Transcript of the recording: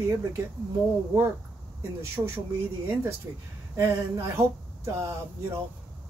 Be able to get more work in the social media industry. And I hope, you know,